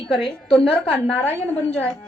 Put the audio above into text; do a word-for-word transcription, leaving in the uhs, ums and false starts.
करे तो नर का नारायण बन जाए.